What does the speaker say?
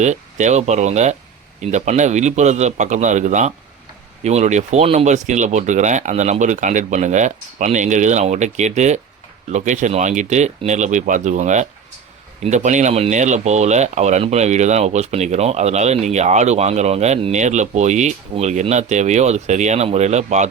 தேவைப்படுறவங்க இந்த பண்ணை விழுப்புரத்தில் பக்கம் தான் இருக்குதான். இவங்களுடைய ஃபோன் நம்பர் ஸ்க்ரீனில் போட்டிருக்கிறேன். அந்த நம்பருக்கு கான்டாக்ட் பண்ணுங்கள். பண்ணை எங்கே இருக்குதுன்னு அவங்ககிட்ட கேட்டு லொக்கேஷன் வாங்கிட்டு நேரில் போய் பார்த்துக்கோங்க. இந்த பண்ணைக்கு நம்ம நேரில் போகல, அவர் அனுப்பின வீடியோ தான் நம்ம போஸ்ட் பண்ணிக்கிறோம். அதனால் நீங்கள் ஆடு வாங்குறவங்க நேரில் போய் உங்களுக்கு என்ன தேவையோ அதுக்கு சரியான முறையில் பார்த்து.